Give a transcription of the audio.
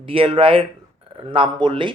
DL রায়ের নাম বললেই।